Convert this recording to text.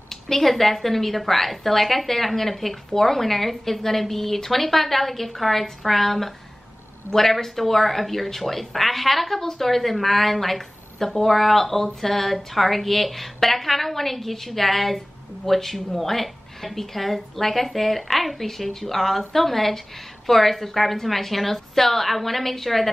because that's going to be the prize. So like I said, I'm going to pick 4 winners. It's going to be $25 gift cards from whatever store of your choice. I had a couple stores in mind, like Sephora, Ulta, Target, but I kind of want to get you guys what you want because, like I said, I appreciate you all so much for subscribing to my channel. So I want to make sure that